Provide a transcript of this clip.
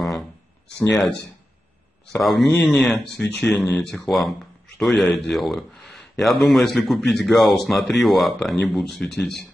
снять сравнение свечения этих ламп, что я и делаю. Я думаю, если купить гаусс на 3 ватта, они будут светить.